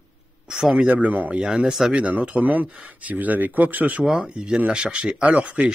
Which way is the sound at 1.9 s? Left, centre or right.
Right.